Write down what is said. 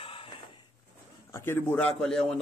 Aquele buraco ali é onde